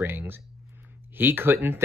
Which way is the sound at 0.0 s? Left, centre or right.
Centre.